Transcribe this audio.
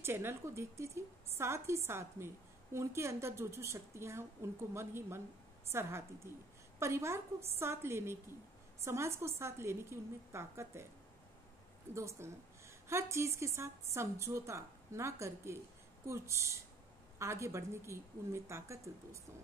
Channel को देखती थी, साथ ही साथ में उनके अंदर जो जो शक्तियां हैं उनको मन ही मन सराहती थी। परिवार को साथ लेने की, समाज को साथ लेने की उनमें ताकत है। दोस्तों, हर चीज़ के साथ समझौता ना करके कुछ आगे बढ़ने की उनमें ताकत है। दोस्तों।